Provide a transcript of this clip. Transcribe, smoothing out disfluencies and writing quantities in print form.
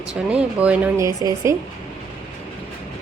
కూర్చొని భోజనం చేసేసి.